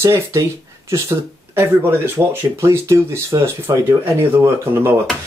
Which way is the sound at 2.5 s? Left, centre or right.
Right.